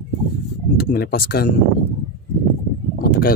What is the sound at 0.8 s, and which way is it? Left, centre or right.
Speech, left.